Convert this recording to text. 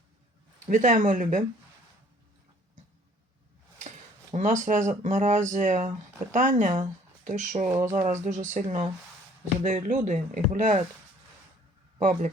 Вітаємо, любі. У нас наразі питання, те, що зараз дуже сильно задають люди і гуляють паблік.